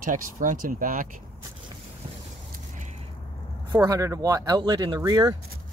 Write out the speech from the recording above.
Text front and back. 400 watt outlet in the rear.